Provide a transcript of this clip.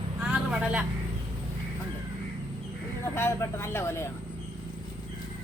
6 പടല ഉണ്ട്. ഇത് ഭേദപ്പെട്ട നല്ല കൊലയാണ്.